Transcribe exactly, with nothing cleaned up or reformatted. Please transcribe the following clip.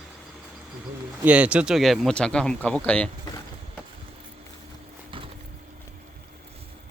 예, 저쪽에 뭐 잠깐 한번 가볼까요?